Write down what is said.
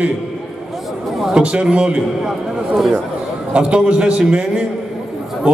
Το ξέρουμε όλοι. Αυτό όμως δεν σημαίνει